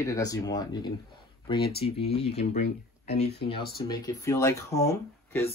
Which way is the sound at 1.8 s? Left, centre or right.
Centre.